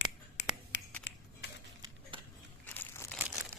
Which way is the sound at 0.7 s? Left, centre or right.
Left.